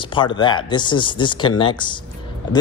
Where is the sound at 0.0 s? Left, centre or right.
Centre.